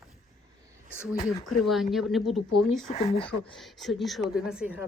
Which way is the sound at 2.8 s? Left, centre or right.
Left.